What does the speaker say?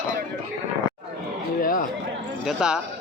జత.